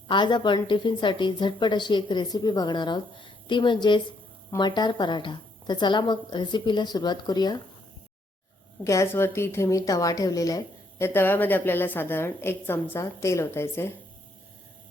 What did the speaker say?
आज आपण टिफिनसाठी झटपट अशी एक रेसिपी बघणार आहोत, ती म्हणजेच मटार पराठा. तर चला मग रेसिपीला सुरुवात करूया. गॅसवरती इथे मी तवा ठेवलेला आहे. या तव्यामध्ये आपल्याला साधारण 1 चमचा तेल ओतायचे आहे.